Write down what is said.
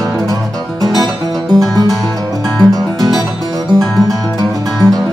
(no speech)